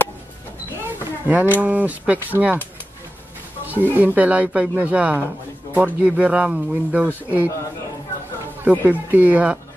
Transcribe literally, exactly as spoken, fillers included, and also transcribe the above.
Yan yung specs niya. Si Intel i five na siya, four G B RAM, Windows eight, two fifty.